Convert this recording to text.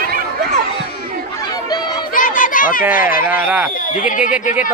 Oke, dah, dah. Gigit, gigit, gigit.